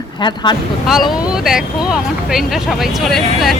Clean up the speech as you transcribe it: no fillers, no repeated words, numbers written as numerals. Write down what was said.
Hat হাট। Hello, দেখো আমার ফ্রেন্ডরা সবাই চলে এসেছে।